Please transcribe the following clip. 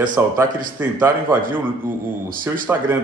Ressaltar que eles tentaram invadir o seu Instagram.